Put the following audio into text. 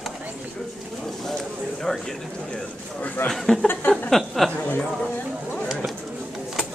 You are getting it together.